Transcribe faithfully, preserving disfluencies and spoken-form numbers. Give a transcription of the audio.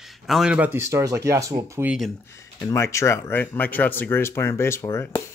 I only know about these stars like Yasiel Puig and, and Mike Trout, right? Mike Trout's the greatest player in baseball, right?